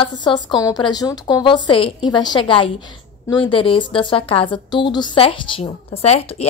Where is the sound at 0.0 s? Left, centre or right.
Centre.